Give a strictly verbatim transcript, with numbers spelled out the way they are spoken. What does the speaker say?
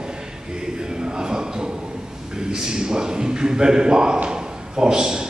che eh, ha fatto bellissimi quadri, il più bel quadro forse.